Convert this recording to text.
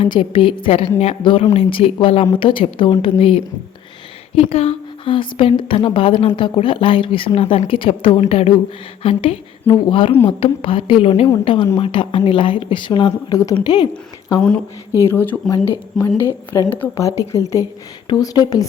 అని చెప్పి శరణ్య దూరం నుంచి వాళ్ళ అమ్మతో చెప్తూ ఉంటుంది. ఇక హస్బెండ్ తన బాధనంతా కూడా లాయర్ విశ్వనాథానికి చెప్తూ ఉంటాడు. అంటే నువ్వు వారం మొత్తం పార్టీలోనే ఉంటావన్నమాట అని లాయర్ విశ్వనాథం అడుగుతుంటే, అవును ఈరోజు మండే ఫ్రెండ్తో పార్టీకి వెళ్తే ట్యూస్డే.